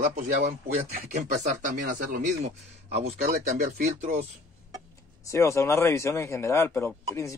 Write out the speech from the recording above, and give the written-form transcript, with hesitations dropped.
Pues ya voy a tener que empezar también a hacer lo mismo, a buscarle cambiar filtros. Sí, o sea, una revisión en general, pero